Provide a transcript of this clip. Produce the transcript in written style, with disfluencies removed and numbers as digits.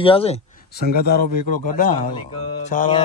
وياسين. سنگت وارو به هڪڙو گڏ آ. ڇا.